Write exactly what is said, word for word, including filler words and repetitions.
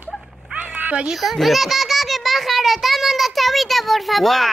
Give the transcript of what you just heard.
Toallita. Una caca que pájaro, estamos una chavita, por favor.